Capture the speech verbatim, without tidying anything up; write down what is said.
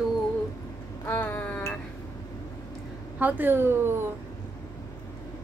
Uh, how to.